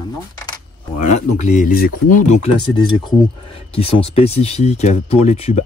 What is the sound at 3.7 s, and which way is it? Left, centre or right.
Speech, left.